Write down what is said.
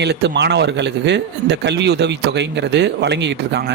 மாணவர்களுக்கு இந்த கல்வி உதவித்தொகைங்கிறது வழங்கிக்கிட்டு இருக்காங்க.